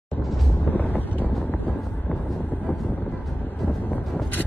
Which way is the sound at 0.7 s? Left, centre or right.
Left.